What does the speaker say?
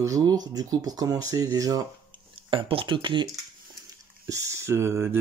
Jour. Du coup, pour commencer déjà, un porte-clés de